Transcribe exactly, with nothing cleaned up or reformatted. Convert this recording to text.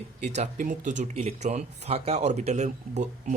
এই চারটি মুক্ত জোট ইলেকট্রন ফাঁকা অরবিটালের।